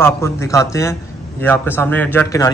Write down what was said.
आपको दिखाते हैं, ये आपके सामने जेट किनारी।